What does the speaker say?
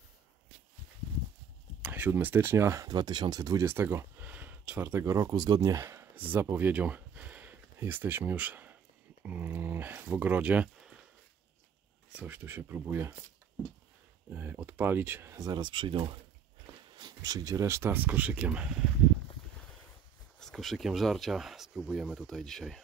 7 stycznia 2024 roku, zgodnie z zapowiedzią jesteśmy już w ogrodzie. Coś tu się próbuje odpalić. Zaraz przyjdzie reszta z koszykiem. Z koszykiem żarcia. Spróbujemy tutaj dzisiaj.